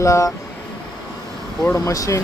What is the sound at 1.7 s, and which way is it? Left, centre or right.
Speech, left.